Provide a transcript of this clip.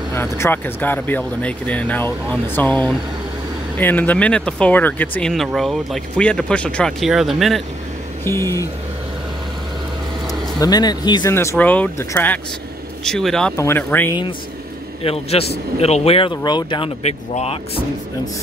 The truck has got to be able to make it in and out on its own. And the minute the forwarder gets in the road, like if we had to push a truck here, the minute he's in this road, the tracks chew it up, and when it rains, it'll wear the road down to big rocks and